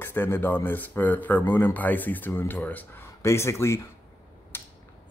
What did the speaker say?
Extended on this for Moon in Pisces to Moon Taurus. Basically,